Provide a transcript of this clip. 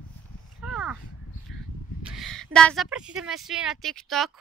Da, zapratite me svi na TikToku.